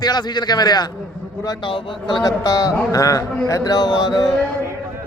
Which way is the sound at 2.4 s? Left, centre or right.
Left.